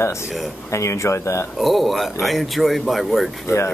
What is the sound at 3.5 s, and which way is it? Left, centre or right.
Speech, left.